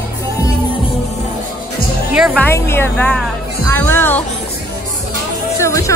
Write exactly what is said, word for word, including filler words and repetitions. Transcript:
You're buying me a bag. I will. So which one?